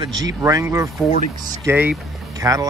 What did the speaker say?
A Jeep Wrangler, Ford Escape, Cadillac.